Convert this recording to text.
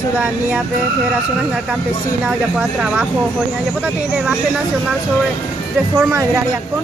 Ciudadanía, Federación Nacional Campesina, ojapóva trabajo oho hína, ojapóta peteĩ debate nacional sobre reforma agraria. Con.